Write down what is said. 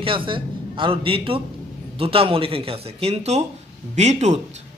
আছে আৰু ডিটোত দুটা মৌলিক সংখ্যা আছে, কিন্তু বিটোত।